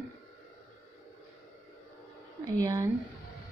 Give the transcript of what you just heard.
Ayan.